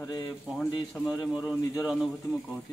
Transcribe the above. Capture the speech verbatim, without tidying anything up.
ଥରେ ପହଣ୍ଡି ସମୟରେ ମୋର ନିଜର ଅନୁଭୂତି ମୁଁ କହୁଛି।